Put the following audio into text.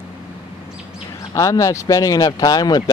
I'm not spending enough time with